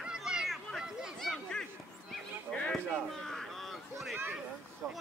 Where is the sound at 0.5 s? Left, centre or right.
Centre.